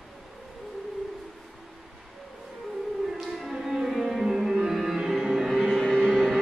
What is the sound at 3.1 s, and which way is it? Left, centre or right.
Music, centre.